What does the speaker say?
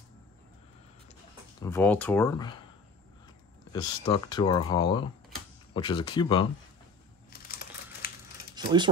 Voltorb is stuck to our holo, which is a Cubone. So at least